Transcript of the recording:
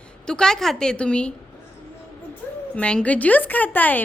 तू काय खाते? तुम्ही मँगो ज्यूस खाताय.